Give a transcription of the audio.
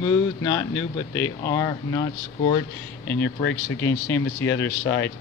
Smooth, not new, but they are not scored, and your brakes again, same as the other side.